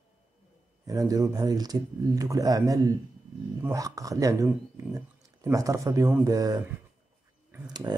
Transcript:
يعني نديرو بحال قلتي دوك الأعمال المحقق اللي عندهم، اللي معترفة بهم.